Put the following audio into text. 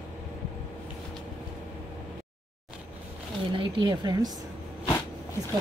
ये नाइटी है फ्रेंड्स, इसका।